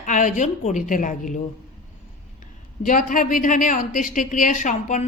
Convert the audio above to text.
আয়োজন করিতে লাগিল। যথাবিধানে অন্ত্যেষ্টিক্রিয়া সম্পন্ন।